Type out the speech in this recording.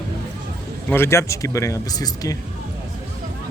Може, дябчики бери або свістки.